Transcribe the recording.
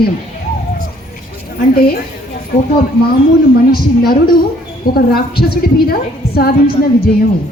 అంటే ఒక మామూలు మనిషి నరుడు ఒక రాక్షసుడి మీద సాధించిన విజయం.